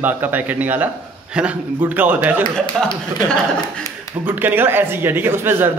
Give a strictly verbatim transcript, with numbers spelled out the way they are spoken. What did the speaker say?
बाग का पैकेट निकाला है ना, गुटखा होता है जो, वो गुटखा निकाला ऐसे किया, ठीक है, उसमें जर्दा।